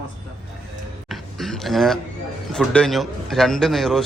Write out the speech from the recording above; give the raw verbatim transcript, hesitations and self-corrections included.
അങ്ങനെ ഫുഡ് കഴിഞ്ഞു. രണ്ട് നെയ്റോസ്റ്റ്.